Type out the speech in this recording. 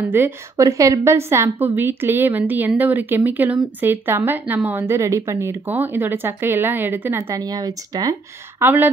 வந்து ஒரு herbal shampoo வீட்டிலையே வந்து எந்த ஒரு கெமிக்கலும் சேர்த்தாம நம்ம வந்து ரெடி பண்ணியிருக்கோம். இதோட சக்கையெல்லாம் எடுத்து நான் தனியாக வச்சுட்டேன். அவ்வளோ.